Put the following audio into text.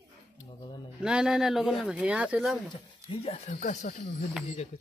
नहीं नहीं नहीं, लगल ना, यहाँ से लग। सबका सट में।